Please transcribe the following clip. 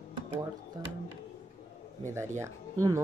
Cuarta me daría 1.